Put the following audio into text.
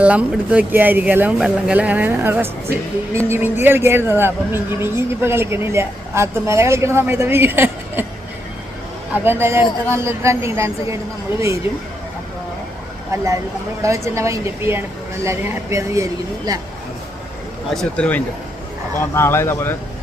വെള്ളം എടുത്ത് വെക്കുക, അരികലം വെള്ളം കലം, അങ്ങനെ റെസ്റ്റ്. മിങ്കി മിങ്കി കളിക്കായിരുന്നതാ. അപ്പം മിങ്കി മിങ്കി ഇനിയിപ്പോൾ കളിക്കണില്ല. ആത്തുമേലെ കളിക്കണ സമയത്ത്. അപ്പോൾ എന്തായാലും അടുത്ത നല്ല ട്രെൻഡിങ് ഡാൻസ് ഒക്കെ ആയിട്ട് നമ്മൾ വരും. അപ്പോൾ എല്ലാവരും നമ്മളിവിടെ വെച്ച് തന്നെ വൈൻഡപ്പ് ചെയ്യാണ്. ഇപ്പോൾ എല്ലാവരും ഹാപ്പിയാന്ന് വിചാരിക്കുന്നു, അല്ലേ? ആശുപത്രി വൈൻഡ്. അപ്പോൾ നാളെ ഇതേപോലെ.